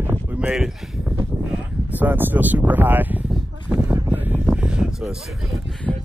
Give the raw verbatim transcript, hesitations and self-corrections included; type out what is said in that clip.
We made it. Sun's still super high. So it's